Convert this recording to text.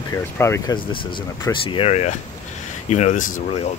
Here. It's probably because this is in a prissy area, even though this is a really old